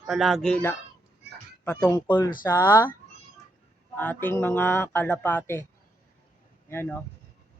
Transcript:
Palagi la patungkol sa ating mga kalapate. Yan, oh.